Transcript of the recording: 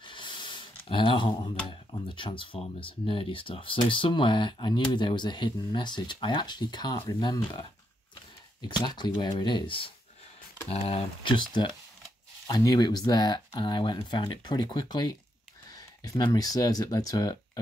On the Transformers nerdy stuff. So somewhere I knew there was a hidden message. I actually can't remember exactly where it is. Just that I knew it was there and I went and found it pretty quickly. If memory serves, it led to a